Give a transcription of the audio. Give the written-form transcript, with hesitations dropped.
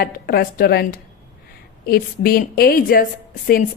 Restaurant. It's been ages since